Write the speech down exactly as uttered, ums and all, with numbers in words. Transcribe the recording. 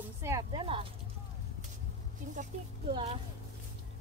แซ่บได้อล่ะ กินกับพริกเกลือ